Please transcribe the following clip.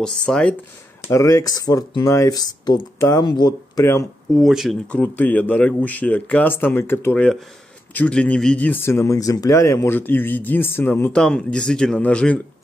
Сайт Rexford Knives, то там вот прям очень крутые, дорогущие кастомы, которые чуть ли не в единственном экземпляре, а может и в единственном, но там действительно ножи